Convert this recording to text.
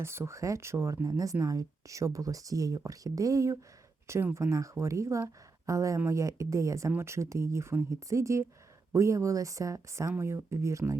Сухе чорне. Не знаю, що було з цією орхідеєю, чим вона хворіла, але моя ідея замочити її в фунгіциді виявилася самою вірною.